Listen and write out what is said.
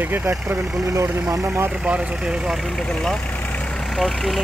देखिए ट्रैक्टर बिल्कुल भी लोड नहीं मानना, मात्र 1200-1300 RPM पे चल रहा और।